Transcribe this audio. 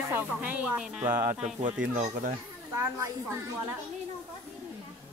ส่องให้ในน้ำ ปลาอาจจะกลัวตีนเราก็ได้ ตานมาอีกสองตัวแล้ว